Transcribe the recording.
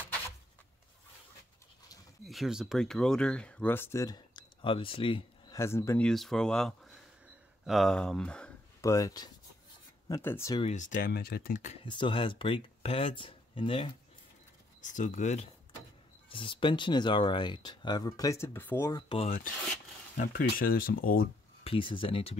Here's the brake rotor, rusted, obviously hasn't been used for a while, but not that serious damage. I think it still has brake pads in there, still good. The suspension is all right. I've replaced it before, but I'm pretty sure there's some old pieces that need to be